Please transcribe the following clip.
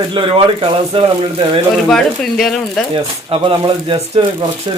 ഇതിൽ ഒരുപാട് കളേഴ്സുകൾ നമ്മുടെ അടുത്ത് അവൈലബിൾ. ഒരുപാട് പ്രിന്റുകളുണ്ട്. യെസ്, അപ്പൊ നമ്മൾ ജസ്റ്റ് കുറച്ച്.